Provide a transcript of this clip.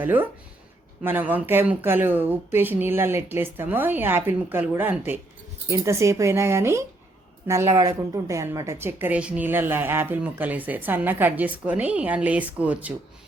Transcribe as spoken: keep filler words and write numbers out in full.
మనం వంకాయ ముక్కలు ఉప్పు వేసి నీళ్ళల్లో ఎట్లేస్తామో ఈ ఆపిల్ ముక్కలు కూడా అంతే. ఎంతసేపు అయినా కానీ నల్లబడకుండా ఉంటాయి అన్నమాట. చక్కెర వేసి నీళ్ళల్లో యాపిల్ ముక్కలు వేసే సన్న కట్ చేసుకొని అందులో వేసుకోవచ్చు.